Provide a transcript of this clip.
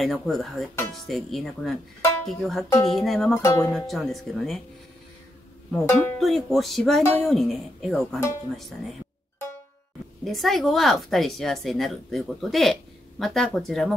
りの声が入ったりして言えなくなる。結局はっきり言えないままカゴに乗っちゃうんですけどね。もう本当にこう芝居のようにね、絵が浮かんできましたね。で、最後は二人幸せになるということで、またこちらも。